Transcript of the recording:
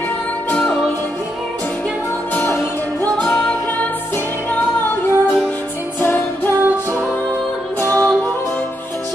個人演，有愛人我卻是個人，前塵頭進河裏。